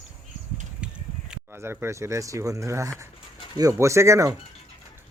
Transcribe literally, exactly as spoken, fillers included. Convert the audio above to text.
বাজার করে চলে এসেছি বন্ধুরা। কি গো, বসে কেন?